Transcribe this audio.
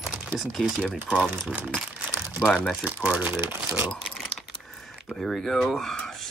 Just in case you have any problems with the biometric part of it. So, but here we go.